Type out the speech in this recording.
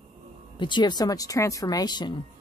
But you have so much transformation.